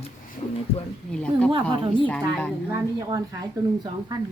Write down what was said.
ไม่ควร นี่แหละ มือว่าพอเท่านี้ตาย กับข้าวอีสานบ้าน ว่ามียาอ่อนขายตัวหนึ่ง2,000